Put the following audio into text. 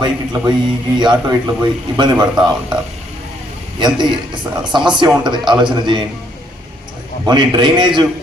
Bike ఇట్లా పోయి, ఈ ఆటో ఇట్లా పోయి ఇబ్బంది పడతా ఉంటారు. ఎంత సమస్య ఉంటుంది ఆలోచన చేయండి. పోనీ డ్రైనేజ్.